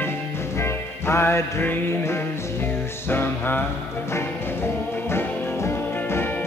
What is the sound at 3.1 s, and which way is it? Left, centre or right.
Music, left.